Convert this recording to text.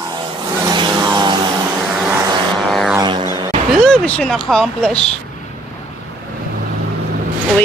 Ooh, mission accomplished. Uwi.